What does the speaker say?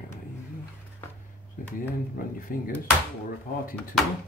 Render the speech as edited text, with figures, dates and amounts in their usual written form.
So if you then run your fingers or a parting tool.